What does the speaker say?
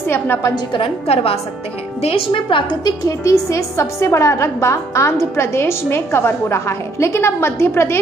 से अपना पंजीकरण करवा सकते हैं। देश में प्राकृतिक खेती से सबसे बड़ा रकबा आंध्र प्रदेश में कवर हो रहा है, लेकिन अब मध्य प्रदेश।